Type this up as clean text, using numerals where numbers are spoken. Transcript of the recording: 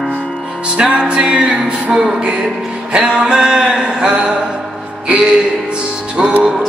Start to forget how my heart gets torn.